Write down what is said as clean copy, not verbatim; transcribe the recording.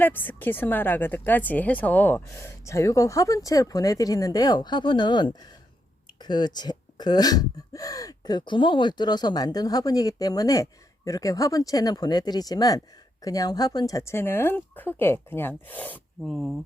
랩스키 스마라그드까지 해서 자, 요거 화분채를 보내드리는데요. 화분은 그 구멍을 뚫어서 만든 화분이기 때문에 이렇게 화분채는 보내드리지만 그냥 화분 자체는 크게 그냥